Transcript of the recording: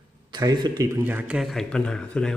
ใช้สติปัญญาแก้ไขปัญหาแสดง